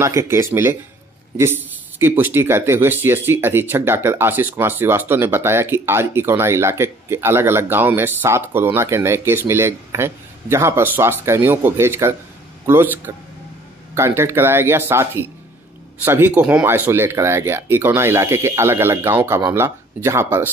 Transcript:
के केस मिले, जिसकी पुष्टि करते हुए सीएचसी अधीक्षक डॉक्टर आशीष कुमार श्रीवास्तव ने बताया कि आज इकौना इलाके के अलग अलग गांवों में 7 कोरोना के नए केस मिले हैं, जहां पर स्वास्थ्य कर्मियों को भेजकर क्लोज कांटेक्ट कराया गया, साथ ही सभी को होम आइसोलेट कराया गया। इकौना इलाके के अलग अलग गांवों का मामला, जहां पर।